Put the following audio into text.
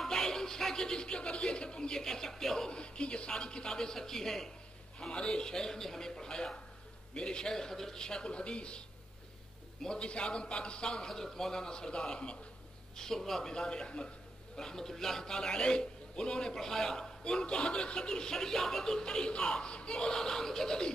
Balance है कि जिसके जरिए से तुम ये कह सकते हो कि ये सारी किताबें सच्ची हैं? हमारे शेख ने हमें पढ़ाया, मेरे शेख हजरत शेखुल हदीस मुहद्दिस आज़म पाकिस्तान हजरत मौलाना सरदार अहमद सुर्रा बिदार अहमद रहमतुल्लाह ताला अलैह, उन्होंने पढ़ाया। उनको हजरत सदुल शरिया बदुल तरीका मौलाना अमजद अली।